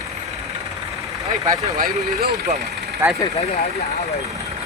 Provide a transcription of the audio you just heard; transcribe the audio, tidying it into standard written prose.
ભાઈ, પાછળ વાયરું લીધો ઊભામાં. પાછળ પાછળ એટલે આ વાયરું.